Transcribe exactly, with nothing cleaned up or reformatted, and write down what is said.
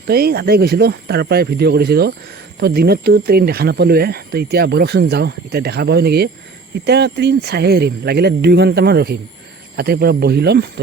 তো এই তাতে গৈছিলোঁ, তাৰ পৰাই ভিডিঅ' কৰিছিলোঁ। তো দিনততো ট্ৰেইন দেখা নাপালোৱে। তো এতিয়া বলকচোন যাওঁ, এতিয়া দেখা পাওঁ নেকি। এতিয়া ট্ৰেইন চাইহে এৰিম, লাগিলে দুই ঘণ্টামান ৰখিম, তাতে পূৰা বহি ল'ম। তো।